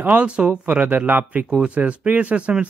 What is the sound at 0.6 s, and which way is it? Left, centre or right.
Speech, right.